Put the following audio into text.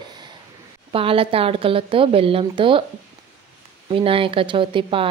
పాల తాడుకలతో బెల్లంతో వినాయక చవితి.